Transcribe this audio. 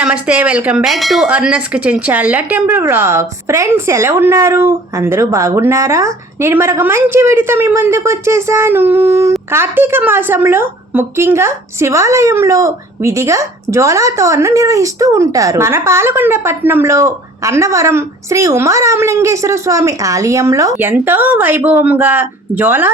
నమస్తే, welcome back to Aruna's kitchen channel temple vlogs. Friends, ఎలా ఉన్నారు? అందరూ బాగున్నారా? నేను మరొక మంచి వీడియోతో మీ ముందుకు వచ్చేసాను. కార్తీక మాసంలో ముఖ్యంగా శివాలయంలో విధిగా జ్వాలాతోరణం నిర్వహిస్తూ ఉంటారు. మన పాలకొండ పట్టణంలో అన్నవరం శ్రీ ఉమారామలింగేశ్వర స్వామి ఆలయంలో ఎంతో వైభవంగా జ్వాలా